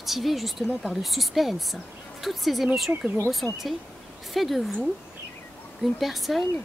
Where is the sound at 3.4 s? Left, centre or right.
Left.